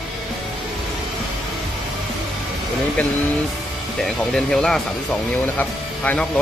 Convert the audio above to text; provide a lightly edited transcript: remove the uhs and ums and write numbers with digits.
ตัวนี้เป็น แผงของเดนเทลล่า32 นิ้วนะครับ ภายนอกรถ